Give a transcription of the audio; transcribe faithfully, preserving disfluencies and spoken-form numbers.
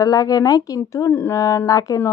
লাগে নাই, কিন্তু নাকে।